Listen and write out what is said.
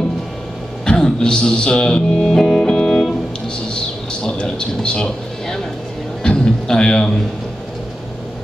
This is slightly out of tune, so Yeah, I'm out of tune. I.